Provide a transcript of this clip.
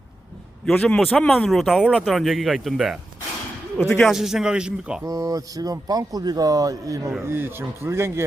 요즘 뭐 3만 원으로 다 올랐다는 얘기가 있던데 어떻게 하실 생각이십니까? 그 지금 빵꾸비가 이 지금 불경기에.